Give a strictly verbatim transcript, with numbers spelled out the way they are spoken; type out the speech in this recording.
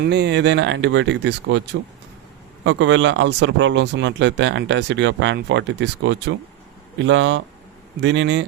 అన్నీ ఏదైనా యాంటీబయాటిక్ తీసుకోవచ్చు. ఒకవేళ అల్సర్ ప్రాబ్లమ్స్ ఉన్నట్లయితే యాంటాసిడ్గా ప్యాన్ ఫార్టీ తీసుకోవచ్చు. ఇలా దీనిని.